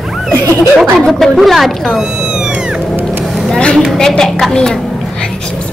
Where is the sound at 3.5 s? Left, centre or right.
Left.